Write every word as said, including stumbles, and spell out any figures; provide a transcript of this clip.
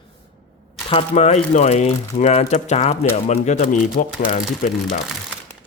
ถัดมาอีกหน่อยงานจับจ้าบเนี่ยมันก็จะมีพวกงานที่เป็นแบบ